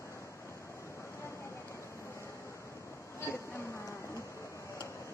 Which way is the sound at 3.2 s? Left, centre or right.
Left.